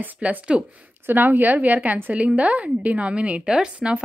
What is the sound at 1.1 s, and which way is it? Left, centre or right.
Speech, right.